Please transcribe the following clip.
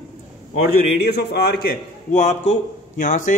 और जो radius of arc है वो आपको यहाँ से।